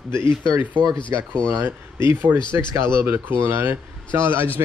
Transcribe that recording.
The E34, because it's got coolant on it. The E46 got a little bit of coolant on it. So I just